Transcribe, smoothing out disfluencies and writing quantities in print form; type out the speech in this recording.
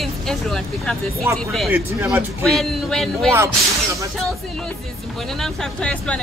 Everyone becomes a City fan. Ungakhulumi ngethimu yama-2K. When Chelsea loses, mbone namhla kuthiwa isilwane.